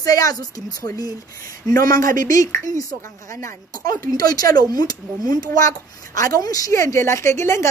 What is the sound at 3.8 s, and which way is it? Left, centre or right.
A woman's voice, left.